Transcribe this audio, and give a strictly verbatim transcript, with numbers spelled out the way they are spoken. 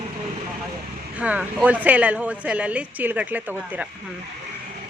ಹಾಂ, ಹೋಲ್ಸೇಲಲ್ಲಿ ಹೋಲ್ಸೇಲಲ್ಲಿ ಚೀಲಗಟ್ಟಲೆ ತೊಗೋತೀರಾ? ಹ್ಞೂ.